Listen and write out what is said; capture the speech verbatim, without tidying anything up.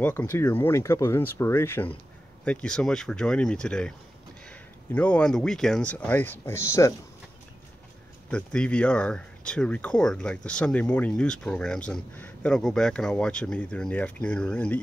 Welcome to your morning cup of inspiration. Thank you so much for joining me today. You know, on the weekends, I, I set the D V R to record like the Sunday morning news programs, and then I'll go back and I'll watch them either in the afternoon or in the